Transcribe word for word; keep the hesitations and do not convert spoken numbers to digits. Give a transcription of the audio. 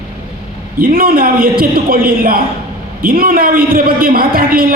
ಇನ್ನೂ ನಾವು ಎಚ್ಚೆತ್ತುಕೊಳ್ಳಿಲ್ಲ, ಇನ್ನೂ ನಾವು ಇದರ ಬಗ್ಗೆ ಮಾತಾಡಲಿಲ್ಲ.